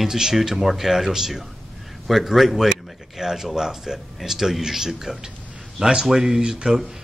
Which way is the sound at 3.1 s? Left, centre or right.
Centre.